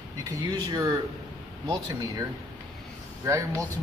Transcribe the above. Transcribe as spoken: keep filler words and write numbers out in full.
You can use your multimeter, grab your multimeter.